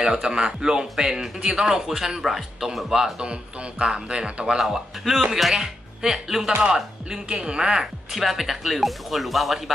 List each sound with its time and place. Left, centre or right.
0.0 s speech: centre
4.6 s speech: centre